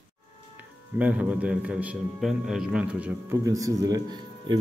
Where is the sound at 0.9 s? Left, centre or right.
Centre.